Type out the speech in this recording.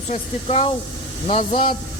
Стікав назад.